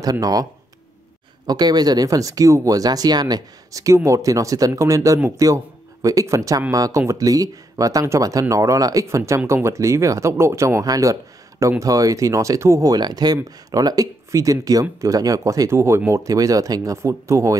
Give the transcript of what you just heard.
Thân nó. Ok, bây giờ đến phần skill của Zacian này. Skill 1 thì nó sẽ tấn công lên đơn mục tiêu với x% công vật lý và tăng cho bản thân nó đó là x% công vật lý với cả tốc độ trong vòng 2 lượt. Đồng thời thì nó sẽ thu hồi lại thêm đó là x phi tiên kiếm, kiểu dạng như là có thể thu hồi 1 thì bây giờ thành thu hồi.